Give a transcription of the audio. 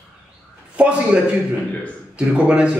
Forcing your children to recognize your